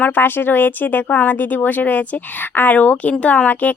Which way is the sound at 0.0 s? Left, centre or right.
Left.